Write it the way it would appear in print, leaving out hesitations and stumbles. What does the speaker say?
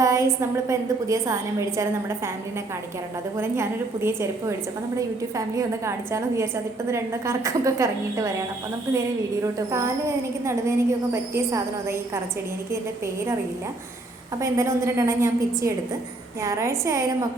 Guys, നമ്മളിപ്പോൾ എന്ത് പുതിയ സാധനം മേടിച്ചാലും നമ്മുടെ ഫാമിലിനെ കാണിക്കാറുണ്ട്. അതുപോലെ ഞാനൊരു പുതിയ ചെരുപ്പ് മേടിച്ചു. അപ്പോൾ നമ്മുടെ യൂട്യൂബ് ഫാമിലി ഒന്ന് കാണിച്ചാലോ എന്ന് വിചാരിച്ചാൽ അതിട്ടൊന്ന് രണ്ട് കറക്കമൊക്കെ കറങ്ങിയിട്ട് വരികയാണ്. അപ്പോൾ നമുക്ക് നേരെ വീഡിയോയിലോട്ട് പോകാം. കാല് വേദനയ്ക്കും നടുവേദനയ്ക്കും ഒക്കെ പറ്റിയ സാധനം അതാ ഈ കറച്ചെടി. എനിക്ക് ഇതിന്റെ പേരറിയില്ല. അപ്പോൾ എന്തായാലും ഒന്ന് രണ്ടെണ്ണം ഞാൻ പിച്ചിയെടുത്ത്. ഞായറാഴ്ച ആയാലും.